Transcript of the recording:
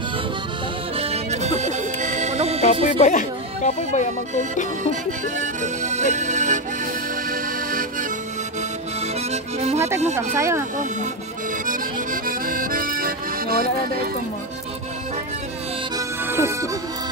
Kapoy ba ya? Kapoy ba ya magtungtong? Yung muhatag mo kam sayaw ako. Wala na dahil ko mo.